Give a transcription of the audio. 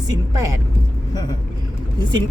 ศีลแปด ถือศีล